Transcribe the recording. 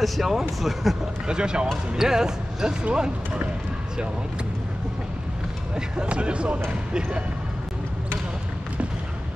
小王子。 That's your 小王子。 Yes, that's the one. Alright. 小王子。 I just saw that. Yeah.